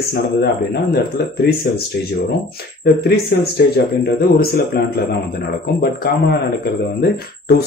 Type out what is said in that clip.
நடந்தது அப்படின்னா இந்த இடத்துல 3 செல் ஸ்டேஜ் வரும். இந்த 3 செல் ஸ்டேஜ் அப்படின்றது ஒரு சில பிளான்ட்ல தான் வந்து நடக்கும். பட் காமனாக நடக்கிறது வந்து 2